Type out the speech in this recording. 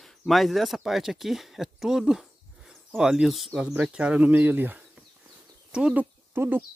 Mas essa parte aqui é tudo, ó, ali as braquiárias no meio ali, ó. Tudo